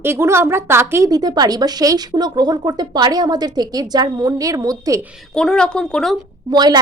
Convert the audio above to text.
এগুলো আমরা তাকেই দিতে পারি বা সেইগুলো গ্রহণ করতে পারে আমাদের থেকে যার মনের মধ্যে কোনো রকম কোনো ময়লা।